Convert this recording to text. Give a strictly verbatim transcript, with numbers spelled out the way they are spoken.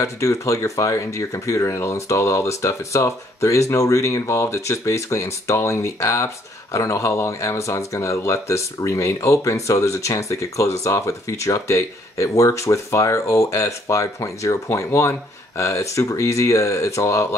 Have to do is plug your Fire into your computer and it'll install all this stuff itself. There is no rooting involved. It's just basically installing the apps. I don't know how long Amazon's gonna let this remain open, so there's a chance they could close this off with a future update. It works with Fire O S five point zero point one. Uh, it's super easy. Uh, it's all outlined.